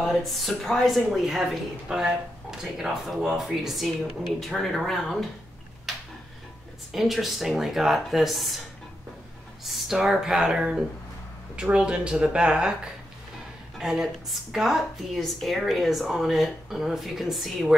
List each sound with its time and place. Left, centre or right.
0.0 s speech: centre
5.9 s a sound: centre
6.9 s speech: centre
9.7 s speech: centre